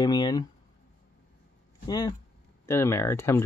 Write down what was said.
Damien. Yeah, doesn't matter.